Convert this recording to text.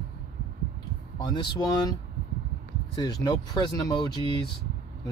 On this one, see there's no present emojis.